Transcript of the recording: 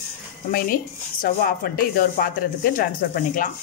நம்ம இனி stove off பண்ணிட்டு இதை ஒரு பாத்திரத்துக்கு ட்ரான்ஸ்ஃபர் பண்ணிக்கலாம்.